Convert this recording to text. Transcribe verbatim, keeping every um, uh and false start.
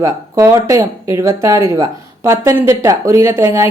കോട്ടയം എഴുപത്താറ് രൂപ. പത്തനംതിട്ട ഒരു കിലോ തേങ്ങ.